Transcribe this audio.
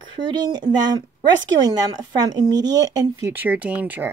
rescuing them from immediate and future danger.